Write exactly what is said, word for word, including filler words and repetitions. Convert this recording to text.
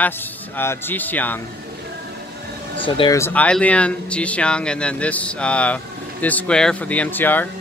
Uh, Jixiang. So there's Ailian, Jixiang, and then this, uh, this square for the M T R.